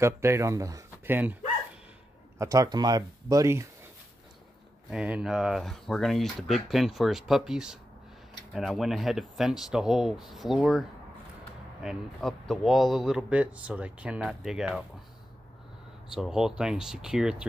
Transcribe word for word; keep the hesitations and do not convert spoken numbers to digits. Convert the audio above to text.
Update on the pen. I talked to my buddy, and uh, we're gonna use the big pen for his puppies. And I went ahead and fenced the whole floor and up the wall a little bit so they cannot dig out. So the whole thing's secure through.